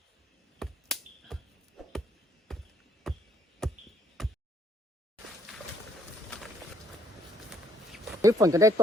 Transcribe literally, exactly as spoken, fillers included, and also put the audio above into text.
นี่ฝนก็ได้ต